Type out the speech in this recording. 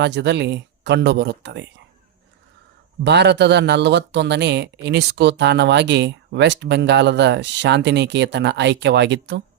ರಾಜ್ಯದಲ್ಲಿ ಕಂಡುಬರುತ್ತದೆ. ಭಾರತದ 41ನೇ ಯುನೆಸ್ಕೋ ತಾಣವಾಗಿ ವೆಸ್ಟ್ ಬೆಂಗಾಲದ ಶಾಂತಿನಿಕೇತನ ಆಯ್ಕೆವಾಗಿತ್ತು.